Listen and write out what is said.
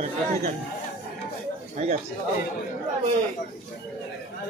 কোথায় যাচ্ছে?